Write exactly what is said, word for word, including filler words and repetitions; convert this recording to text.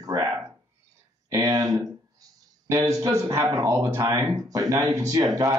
Grab. And then this doesn't happen all the time, but now you can see I've got